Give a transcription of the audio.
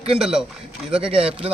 ഉണ്ടല്ലോ, ഇതൊക്കെ ഗ്യാപ്പിൽ.